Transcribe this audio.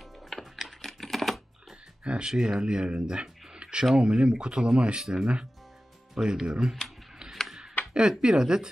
Her şey yerli yerinde. Xiaomi'nin bu kutulama işlerine bayılıyorum. Evet, bir adet.